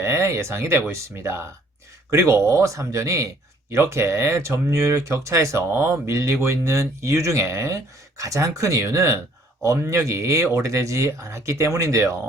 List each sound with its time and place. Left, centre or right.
0.0 s speech: right